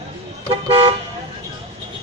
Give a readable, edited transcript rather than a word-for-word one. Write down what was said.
(no speech)